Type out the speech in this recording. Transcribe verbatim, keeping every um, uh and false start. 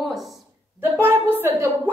Hose. The Bible said the.